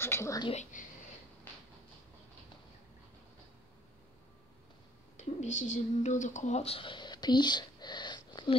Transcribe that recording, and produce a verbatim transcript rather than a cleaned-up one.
Cool anyway. I think this is another quartz piece.